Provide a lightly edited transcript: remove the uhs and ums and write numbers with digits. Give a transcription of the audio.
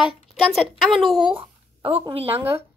Die ganze Zeit einfach nur hoch. Mal gucken, wie lange.